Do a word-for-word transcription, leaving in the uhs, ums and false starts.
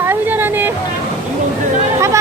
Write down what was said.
아유, 잘하네. 가봐.